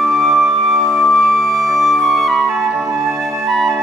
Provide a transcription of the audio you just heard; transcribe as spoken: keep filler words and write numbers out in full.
(no speech)